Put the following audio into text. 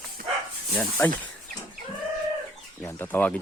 Yan, ay. Yan, tatawagin.